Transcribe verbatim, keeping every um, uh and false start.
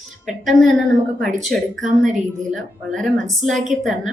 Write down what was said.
പെട്ടെന്ന് തന്നെ നമുക്ക് പഠിച്ചെടുക്കാവുന്ന രീതിയിൽ വളരെ മനസ്സിലാക്കി തന്നെ.